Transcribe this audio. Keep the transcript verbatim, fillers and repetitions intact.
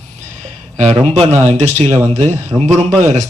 அஹ் ரொம்ப நான் இண்டஸ்ட்ரியில் வந்து ரொம்ப ரொம்ப.